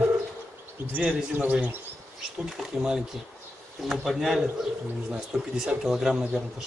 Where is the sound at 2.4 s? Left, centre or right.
Centre.